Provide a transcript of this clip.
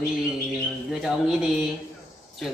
Đưa cho ông ít đi.